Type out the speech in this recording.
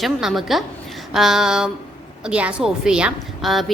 നമുക്ക് gas off ചെയ്യാം.